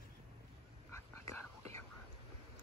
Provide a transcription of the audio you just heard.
I got him on camera.